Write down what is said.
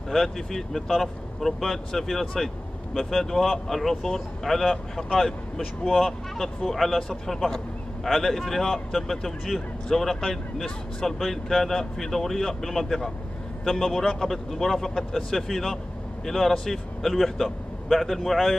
هاتفي من طرف ربان سفينة صيد مفادها العثور على حقائب مشبوهة تطفو على سطح البحر. على إثرها تم توجيه زورقين نصف صلبين كان في دورية بالمنطقة. تم مرافقة السفينة إلى رصيف الوحدة. بعد المعاينة.